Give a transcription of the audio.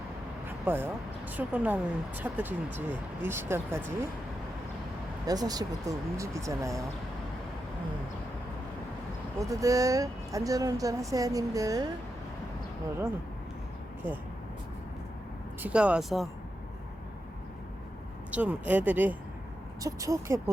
바빠요. 출근하는 차들인지 이 시간까지 6시부터 움직이잖아요. 모두들 안전운전 하세요, 님들. 오늘은 이렇게 비가 와서 좀 애들이 촉촉해.